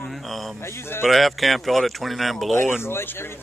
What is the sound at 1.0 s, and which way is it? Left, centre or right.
A man's voice, centre.